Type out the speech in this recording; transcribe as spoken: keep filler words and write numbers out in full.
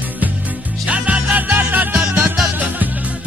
Da, da, da, da, da, da, da, da.